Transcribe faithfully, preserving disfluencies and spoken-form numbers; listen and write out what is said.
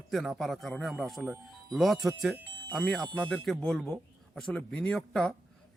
করতে না পারার কারণে আমরা আসলে লস হচ্ছে। আমি আপনাদেরকে বলবো, আসলে বিনিয়োগটা।